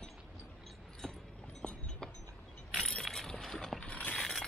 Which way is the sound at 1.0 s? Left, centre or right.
Centre.